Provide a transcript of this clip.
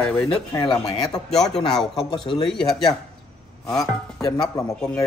Bị nứt hay là mẻ tóc gió chỗ nào không có xử lý gì hết nha. Đó, trên nóc là một con.